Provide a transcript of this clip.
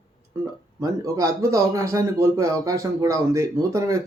ఒక అద్భుత అవకాశాన్ని కోల్పోయే అవకాశం కూడా ఉంది. నూతన వ్యక్తులు.